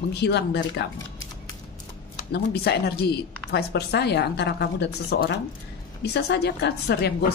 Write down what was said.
Menghilang dari kamu. Namun bisa energi vice versa ya, antara kamu dan seseorang. Bisa saja Cancer yang.